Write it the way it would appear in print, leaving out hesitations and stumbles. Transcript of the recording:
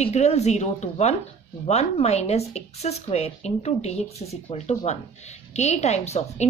Integral 0 to 1, 1 minus x square into dx is equal to 1. K times of.